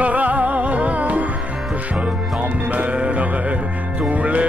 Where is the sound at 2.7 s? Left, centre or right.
Right.